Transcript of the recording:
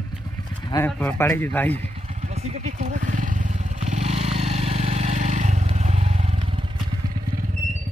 हाँ, पड़ेगी भाई।